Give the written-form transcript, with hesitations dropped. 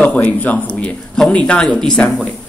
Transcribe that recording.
回羽状复叶。同理，当然有第三回。